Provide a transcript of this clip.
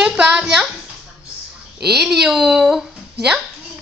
Pas, viens. Elio, viens.